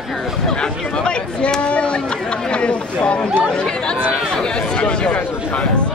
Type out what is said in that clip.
Yeah. Okay, that's I guess. You guys are tired.